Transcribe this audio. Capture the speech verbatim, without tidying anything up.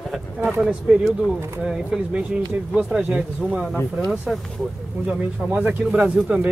Renata, nesse período, é, infelizmente, a gente teve duas tragédias. Uma na França, mundialmente famosa, aqui no Brasil também.